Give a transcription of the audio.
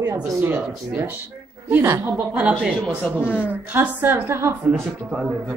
Jiena nħobbok bħala pet. Tħassarta ħafna.